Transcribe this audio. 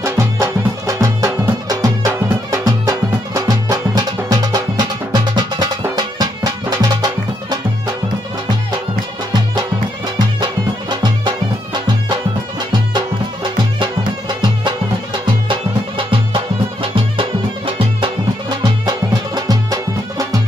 (no speech)